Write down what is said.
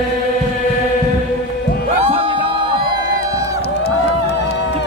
감사합니다.